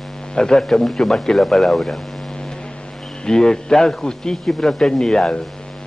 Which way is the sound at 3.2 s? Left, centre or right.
Centre.